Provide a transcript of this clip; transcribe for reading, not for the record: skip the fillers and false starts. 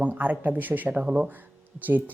এবং আরেকটা বিষয় সেটা হলো যে।